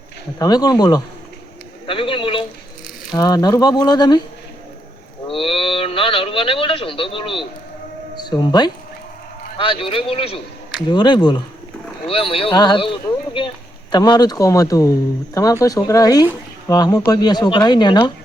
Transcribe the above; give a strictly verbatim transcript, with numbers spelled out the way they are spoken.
તમે કોણ બોલો? તમે કોણ બોલો? હા, નરુબા બોલો તમે? ઓ ના, નરુબા નહીં બોલતો, સોમભાઈ બોલું. સોમભાઈ? હા, જોરે બોલું છું. જોરે બોલો. ઓવે મયો. હા, હા. ઉઠું કે તમારું જ કોમ હતું. તમારા કોઈ છોકરા હી વાહમાં? કોઈ બે છોકરા હી ને એનો?